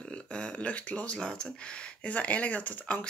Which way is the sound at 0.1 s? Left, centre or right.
Left.